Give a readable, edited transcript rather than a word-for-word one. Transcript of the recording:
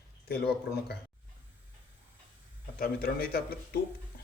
तेल वापरू नका. आता मित्रांनो, इथं आपलं तूप.